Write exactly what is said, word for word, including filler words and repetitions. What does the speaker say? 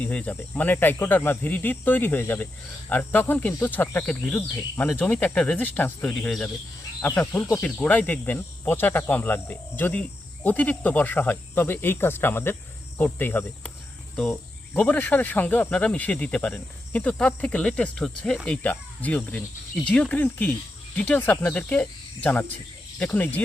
হয়ে যাবে, মানে টাইকোডার্মা ভিরিডি তৈরি হয়ে যাবে। আর তখন কিন্তু ছত্রাকের বিরুদ্ধে মানে জমিতে একটা রেজিস্ট্যান্স তৈরি হয়ে যাবে। আপনার ফুলকপির গোড়ায় দেখবেন পচাটা কম লাগবে। যদি অতিরিক্ত বর্ষা হয় তবে এই কাজটা আমাদের করতেই হবে। তো গোবরের সারের সঙ্গেও আপনারা মিশিয়ে দিতে পারেন, কিন্তু তার থেকে লেটেস্ট হচ্ছে এইটা জিওগ্রিন। এই জিওগ্রিন কি ডিটেলস আপনাদেরকে জানাচ্ছি। দেখুন, এই জিও।